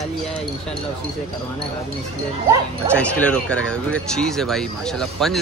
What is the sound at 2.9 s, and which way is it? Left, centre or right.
Speech, centre.